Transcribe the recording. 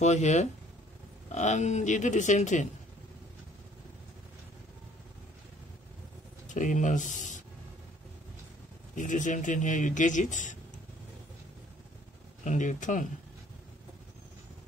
Here, and you do the same thing. So you must do the same thing here. You gauge it and you turn.